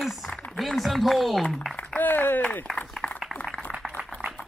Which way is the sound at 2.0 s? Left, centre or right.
Left.